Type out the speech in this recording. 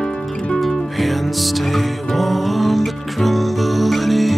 Hands stay warm but crumble.